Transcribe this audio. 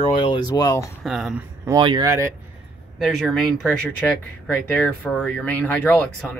Oil as well. While you're at it, there's your main pressure check right there for your main hydraulics on.